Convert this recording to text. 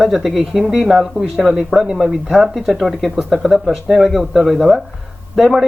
ಜೊತೆಗೆ ಹಿಂದಿ ನಾಲ್ಕು ವಿಷಯಗಳಲ್ಲಿ ಕೂಡ ನಿಮ್ಮ ವಿದ್ಯಾರ್ಥಿ ಚಟುವಟಿಕೆ ಪುಸ್ತಕದ ಪ್ರಶ್ನೆಗಳಿಗೆ ಉತ್ತರಗಳಿದಾವೆ. ದಯಮಾಡಿ.